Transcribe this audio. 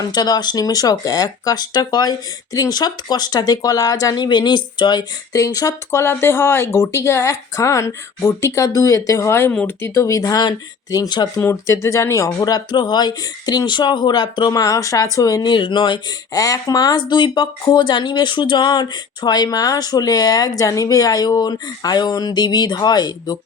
15 নিমেষক এক কাষ্টা কয়, ত্রিংশৎ কষ্টাতে কলা জানিবে নিশ্চয়। ত্রিংশৎ কলাতে হয় ঘটিকা একখান, ঘটিকা দুয়েতে হয় মূর্তিত বিধান। ত্রিংশৎ মূর্তিতে জানি অহোরাত্র হয়, ত্রিংশ অহোরাত্র মাস আছে নির্ণয়। এক মাস দুই পক্ষ জানিবে সুজন, 6 মাস হলে এক জানিবে আয়ন। আয়ন দ্বিবিধ হয়।